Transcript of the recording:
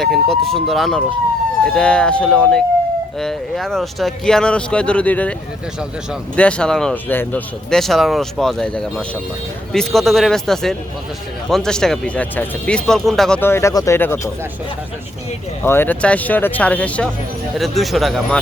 দেখেন কত সুন্দর আনারস। এটা আসলে অনেক, এই আনারসটা কি আনারস কয় দরদি এটা? দেশাল। দেশাল আনারস। দেখেন দর্শক, দেশাল আনারস পাওয়া যায় এই জায়গায় মাশাআল্লাহ। পিস কত করে বেচতেছেন? 50 টাকা। 50 টাকা পিস। আচ্ছা আচ্ছা, পিস ফল কোনটা কত? এটা কত? এটা কত? ও, এটা 400, এটা 450, এটা 200 টাকা।